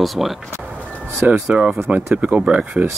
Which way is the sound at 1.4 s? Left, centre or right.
Centre.